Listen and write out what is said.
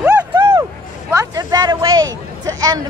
Woohoo! What a better way to end.